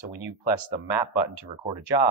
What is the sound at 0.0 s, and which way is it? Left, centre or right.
Speech, left.